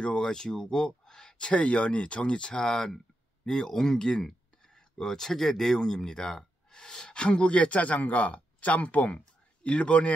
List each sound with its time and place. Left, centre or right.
0.0 s speech: left